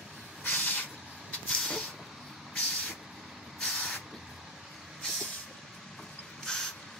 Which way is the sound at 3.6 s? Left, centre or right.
Centre.